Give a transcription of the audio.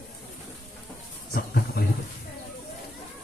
Sok kembali.